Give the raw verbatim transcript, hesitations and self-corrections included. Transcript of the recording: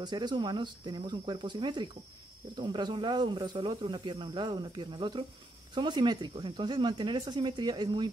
Los seres humanos tenemos un cuerpo simétrico, ¿cierto? Un brazo a un lado, un brazo al otro, una pierna a un lado, una pierna al otro. Somos simétricos, entonces mantener esta simetría es muy